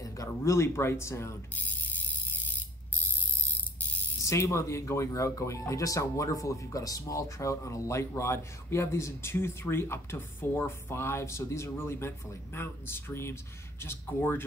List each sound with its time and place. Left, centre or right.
0.0 s speech: left
4.2 s speech: left